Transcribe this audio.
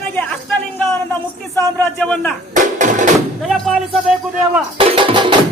ನನಗೆ ಅಷ್ಟಲಿಂಗಾನಂದ ಮುಕ್ತಿ ಸಾಮ್ರಾಜ್ಯವನ್ನ ದಯಪಾಲಿಸಬೇಕು ದೇವ.